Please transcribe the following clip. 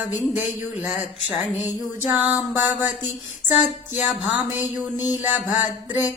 ವಿಂದೆಯು ಲಕ್ಷಣೆಯು Jambavati ಸತ್ಯಭಾಮೆಯು ನೀಲಭದ್ರೆ.